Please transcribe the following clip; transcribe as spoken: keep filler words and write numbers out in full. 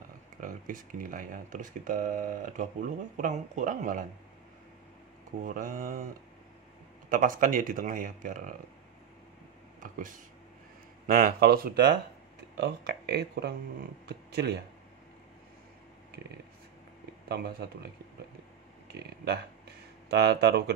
Kurang lebih seginilah ya. Terus kita dua puluh kurang, kurang malah. Kurang, kita paskan ya di tengah ya biar bagus. Nah, kalau sudah, oh kayak kurang kecil ya. Oke, tambah satu lagi berarti. Oke, dah. Kita taruh ke